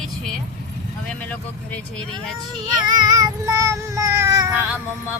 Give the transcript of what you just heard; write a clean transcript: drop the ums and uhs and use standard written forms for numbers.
છે. હવે અમે લોકો ઘરે જઈ રહ્યા છીએ. હા, મમ્મા.